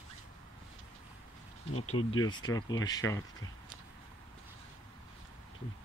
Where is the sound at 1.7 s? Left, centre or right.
Left.